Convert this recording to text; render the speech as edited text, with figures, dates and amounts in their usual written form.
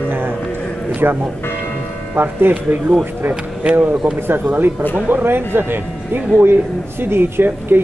Diciamo, partecipe illustre e commissario della libera concorrenza, in cui si dice che